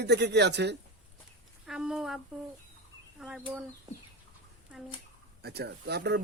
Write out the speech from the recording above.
কে কে আছে? আম্মু, আব্বু, আমার বোন, আমি। আচ্ছা, তো আপনার